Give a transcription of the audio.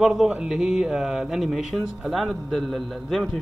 برضو اللي هي ال animations. الآن زي ما أنتم.